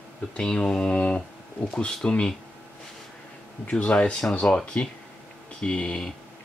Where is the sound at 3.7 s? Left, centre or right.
Left.